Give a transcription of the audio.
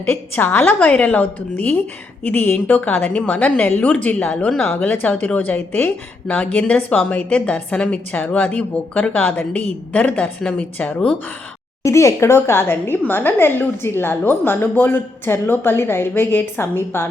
అంటే చాలా వైరల్ అవుతుంది. ఇది ఏంటో కాదండి, మన నెల్లూరు జిల్లాలో నాగుల చవితి రోజు అయితే నాగేంద్ర స్వామి అయితే దర్శనం ఇచ్చారు. అది ఒక్కరు కాదండి, ఇద్దరు దర్శనం ఇచ్చారు. ఇది ఎక్కడో కాదండి, మన నెల్లూరు జిల్లాలో మనుబోలు చెర్లోపల్లి రైల్వే గేట్ సమీపాన.